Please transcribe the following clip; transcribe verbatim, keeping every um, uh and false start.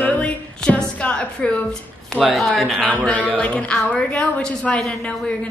Literally just got approved for our like an hour ago. condo, Like an hour ago, which is why I didn't know we were gonna.